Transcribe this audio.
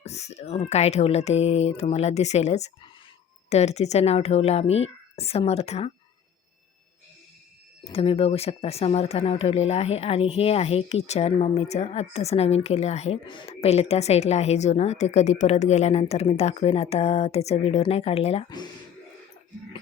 काय ठेवलं ते तुम्हाला दिसेलच. तर तिचं नाव ठेवलं आम्ही समर्था. तुम्ही बघू शकता, समर्था नाव ठेवलेलं आहे. आणि हे आहे किचन मम्मीचं, आत्ताच नवीन केलं आहे. पहिले त्या साईडला आहे जुनं, ते कधी परत गेल्यानंतर मी दाखवेन, आता त्याचा व्हिडिओ नाही काढलेला.